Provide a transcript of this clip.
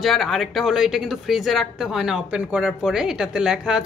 আর আরেকটা হলো, এটা কিন্তু ফ্রিজে রাখতে হয় না ওপেন করার পরে, এটাতে লেখা।